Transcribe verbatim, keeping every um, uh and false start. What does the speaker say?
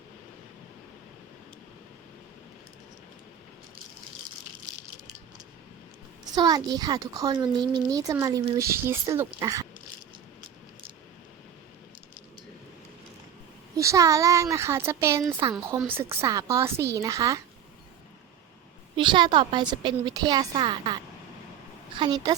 สวัสดีค่ะทุกคนวันนี้มินนี่จะมารีวิวชีตสรุปนะคะ วิชาแรกนะคะจะเป็นสังคมศึกษาป .สี่ นะคะ วิชาต่อไปจะเป็นวิทยาศาสตร์ คณิต